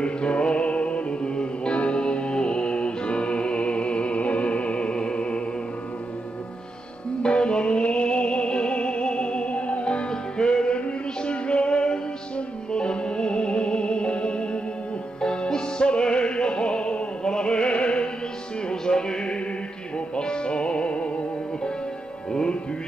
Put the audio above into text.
Pétales de rose. Mon amour, et les murs se gercent, mon amour, au soleil, aurore, à l'averse et aux années qui vont passant. Depuis.